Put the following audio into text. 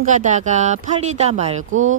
가다가 팔리다 말고.